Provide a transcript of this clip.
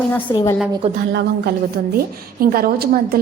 స్త్రీ వల్ల మీకు ధనలాభం కలుగుతుంది. ఇంకా రోజు మధ్యలో.